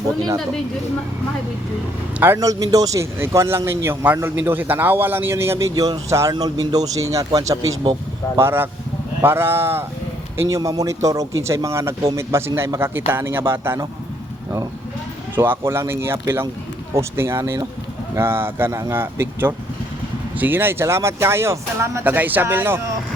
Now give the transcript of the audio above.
Nato. Video, Arnold Mendoza, ikuan lang ninyo. Arnold Mendoza, tanawa lang ninyo ni nga video sa Arnold Mendoza nga kuan sa Facebook para inyo mamonitor og kinsay mga nag-comment basing na makakita ani nga bata, no. No. So ako lang ning i-appeal ang posting ani, no, nga kana nga picture. Sige na, salamat kayo. Salamat Taga Isabel, no.